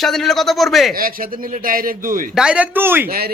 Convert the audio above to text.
একসাথে নিলে কত পড়বে? একসাথে নিলে ডাইরেক্ট 2। ডাইরেক্ট 2।